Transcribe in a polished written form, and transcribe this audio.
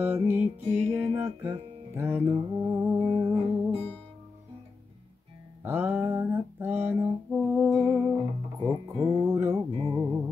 みきれなかったの。あなたの心も。